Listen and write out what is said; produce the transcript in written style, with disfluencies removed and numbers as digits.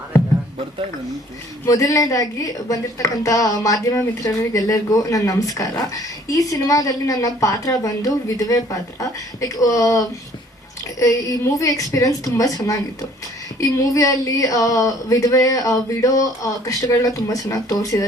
ಬರ್ತಾ ಇದೆ ನೀವು. ಮೊದಲನೇದಾಗಿ ಬಂದಿರತಕ್ಕಂಥ ಮಾಧ್ಯಮ ಮಿತ್ರರಿಗೆಲ್ಲರಿಗೂ ನನ್ನ ನಮಸ್ಕಾರ. ಈ ಸಿನಿಮಾದಲ್ಲಿ ನನ್ನ ಪಾತ್ರ ಬಂದು ವಿಧವೆ ಪಾತ್ರ. ಲೈಕ್, ಈ ಮೂವಿ ಎಕ್ಸ್ಪೀರಿಯನ್ಸ್ ತುಂಬ ಚೆನ್ನಾಗಿತ್ತು. ಈ ಮೂವಿಯಲ್ಲಿ ವಿಧವೆ, ವಿಡೋ ಕಷ್ಟಗಳನ್ನ ತುಂಬ ಚೆನ್ನಾಗಿ ತೋರಿಸಿದ್ದಾರೆ.